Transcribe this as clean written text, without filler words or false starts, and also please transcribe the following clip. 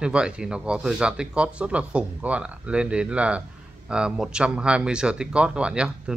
Như vậy thì nó có thời gian tích cót rất là khủng các bạn ạ, lên đến là 120 giờ tích cót các bạn nhé. Tương